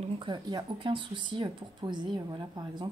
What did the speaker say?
Donc il n'y a aucun souci pour poser, voilà, par exemple.